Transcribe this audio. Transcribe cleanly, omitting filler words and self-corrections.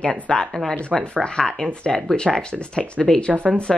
Against that, and I just went for a hat instead, which I actually just take to the beach often. So.